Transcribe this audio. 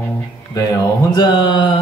네, 혼자.